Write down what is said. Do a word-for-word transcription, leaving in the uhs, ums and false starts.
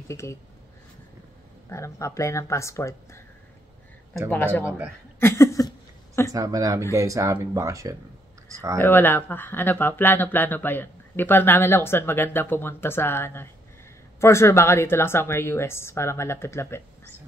Certificate. Para maka-apply ng passport. Magbakasyon ko. Sasama namin kayo sa aming bakasyon. Pero wala pa. Ano pa? Plano-plano pa yun. Di pa namin alam kung saan maganda pumunta sa ano. For sure, baka dito lang somewhere U S para malapit-lapit.